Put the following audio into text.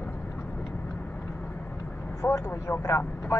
Fordulj jobbra, majd.